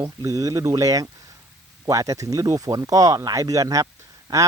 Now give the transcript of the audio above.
หรือฤดูแล้ง กว่าจะถึงฤดูฝนก็หลายเดือนครับ